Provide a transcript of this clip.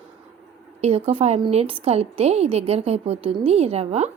ఇది ఒక 5 మినిట్స్ కలిపితే ఇది దగ్గరకు అయిపోతుంది ఈ రవ్వ.